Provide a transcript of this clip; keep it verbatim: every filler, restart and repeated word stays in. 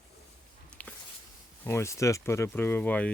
Ось теж перепрививаю.